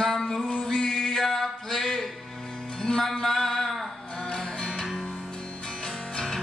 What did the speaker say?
My movie I play in my mind.